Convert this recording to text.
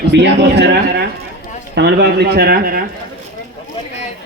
బియ్యం పోసారా? తమలపాకులు ఇచ్చారా?